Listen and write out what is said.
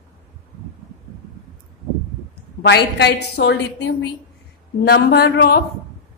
White kite sold इतनी हुई। Number of